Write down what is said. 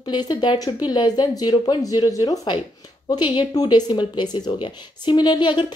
Place है that should be less than 0.005। Okay, ये 2 decimal places हो गया। सिमिलरली अगर